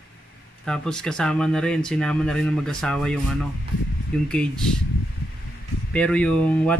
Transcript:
Tapos kasama na rin, sinama na rin ng mag-asawa yung ano, yung cage. Pero yung